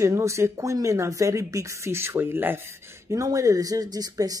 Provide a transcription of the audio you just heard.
You know say Queen May na very big fish for your life. You know when they say this person.